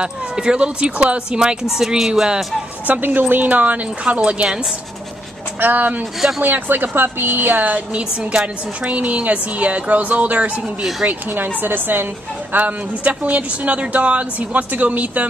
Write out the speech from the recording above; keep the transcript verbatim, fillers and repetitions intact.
If you're a little too close, he might consider you uh, something to lean on and cuddle against. Um, definitely acts like a puppy, uh, needs some guidance and training as he uh, grows older so he can be a great canine citizen. Um, he's definitely interested in other dogs. He wants to go meet them.